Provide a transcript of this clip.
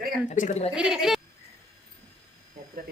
Happy Sankranti.